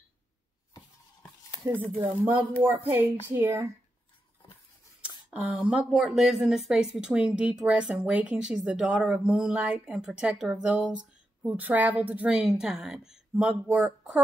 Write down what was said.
This is the mugwort page here. Mugwort lives in the space between deep rest and waking. She's the daughter of moonlight and protector of those who travel to dream time. Mugwort.